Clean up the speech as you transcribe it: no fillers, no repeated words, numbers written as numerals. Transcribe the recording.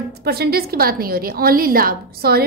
Percentage की बात नहीं हो रही है, ओनली लाभ, सॉलिड।